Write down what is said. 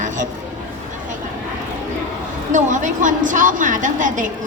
ครับ หนูเป็นคนชอบหมาตั้งแต่เด็ก